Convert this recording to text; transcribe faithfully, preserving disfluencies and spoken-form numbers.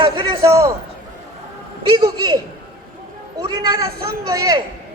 그래서 미국이 우리나라 선거에.